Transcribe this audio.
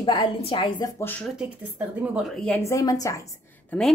بقى اللي انت عايزاه في بشرتك، تستخدمي يعني زي ما انت عايزه، تمام.